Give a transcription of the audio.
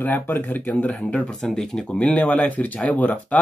Wrapper घर के अंदर 100% देखने को मिलने वाला है, फिर चाहे वो रफ्तार।